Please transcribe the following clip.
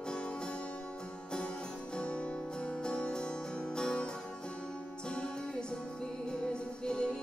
Tears and fears and feelings.